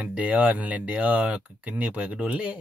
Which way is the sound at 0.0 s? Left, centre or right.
Right.